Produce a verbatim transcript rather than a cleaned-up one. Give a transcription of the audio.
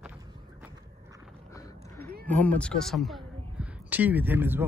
Muhammad's got some tea with him as well.